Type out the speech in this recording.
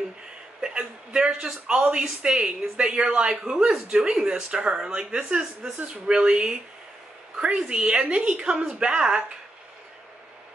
There's just all these things that you're like, who is doing this to her? Like, this is really crazy. And then he comes back.